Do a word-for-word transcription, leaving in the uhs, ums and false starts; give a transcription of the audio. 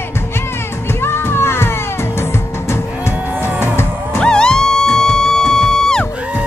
And the odds!